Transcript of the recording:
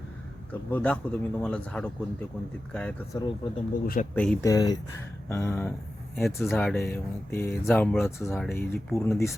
तर दाखवतो मी तुम्हाला झाडं कोणते कोणते काय. तर सर्वप्रथम बघू शकता इथे ह्याचं झाड आहे, मग ते जांभळाचं झाड आहे, जी पूर्ण दिस.